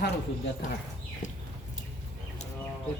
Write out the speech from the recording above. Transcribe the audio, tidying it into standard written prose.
সারো সুদ্ধা থাক।